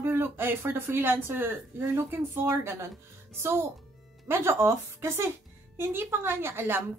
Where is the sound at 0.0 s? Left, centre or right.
Right.